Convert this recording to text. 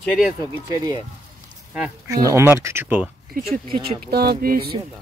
İçeriye sok, içeriye. Heh. Şunlar, onlar küçük baba. Küçük küçük, daha büyüsün.